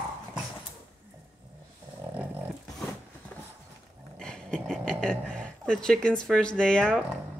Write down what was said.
The chicken's first day out.